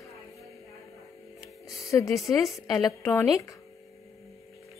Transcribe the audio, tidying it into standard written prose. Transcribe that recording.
So this is electronic.